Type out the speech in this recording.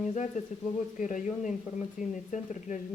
Організація Світловодський районний інформаційний центр для